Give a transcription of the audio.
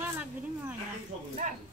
লাগবে রে ময়লা।